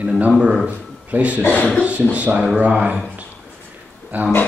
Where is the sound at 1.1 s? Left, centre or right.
Right.